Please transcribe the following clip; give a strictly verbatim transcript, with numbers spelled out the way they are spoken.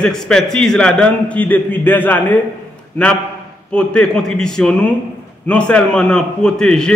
Ekspertiz ladan ki depi dèzane n ap pote kontribisyon nou, non sèlman nan pwoteje.